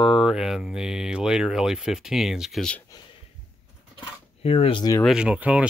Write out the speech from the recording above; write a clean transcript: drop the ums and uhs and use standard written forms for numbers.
and the later LE15s, because here is the original Kona